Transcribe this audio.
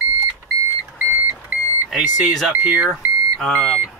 AC is up here.